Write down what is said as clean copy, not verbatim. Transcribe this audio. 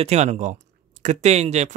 세팅하는 거. 그때 이제.